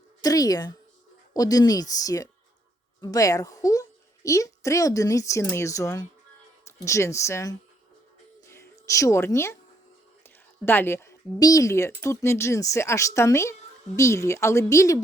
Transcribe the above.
Три одиниці верху і три одиниці низу. Джинси. Чорні. Далі білі, тут не джинси, а штани білі, але білі.